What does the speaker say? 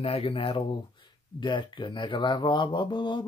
Naganadel deck, Naganadel.